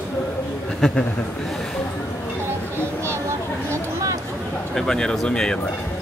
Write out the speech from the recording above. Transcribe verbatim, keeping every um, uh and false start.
Nie, może źle tłumaczy. Chyba nie rozumie jednak.